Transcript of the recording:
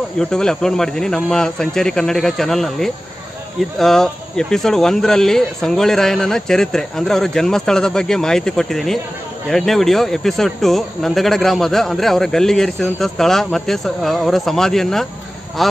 ಯೂಟ್ಯೂಬಲ್ಲಿ ಅಪ್ಲೋಡ್ ಮಾಡಿದ್ದೀನಿ ನಮ್ಮ ಸಂಚಾರಿ ಕನ್ನಡಿಗ ಚಾನಲ್ನಲ್ಲಿ. ಇದು ಎಪಿಸೋಡ್ 1ರಲ್ಲಿ ಸಂಗೊಳ್ಳಿ ರಾಯಣ್ಣನ ಚರಿತ್ರೆ ಅಂದರೆ ಅವರ ಜನ್ಮಸ್ಥಳದ ಬಗ್ಗೆ ಮಾಹಿತಿ ಕೊಟ್ಟಿದ್ದೀನಿ. ಎರಡನೇ ವಿಡಿಯೋ ಎಪಿಸೋಡ್ 2 ನಂದಗಡ ಗ್ರಾಮದ ಅಂದರೆ ಅವರ ಗಲ್ಲಿಗೇರಿಸಿದಂಥ ಸ್ಥಳ ಮತ್ತು ಅವರ ಸಮಾಧಿಯನ್ನು ಆ